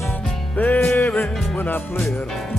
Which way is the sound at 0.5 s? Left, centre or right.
Left.